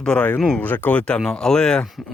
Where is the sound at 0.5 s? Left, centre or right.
Left.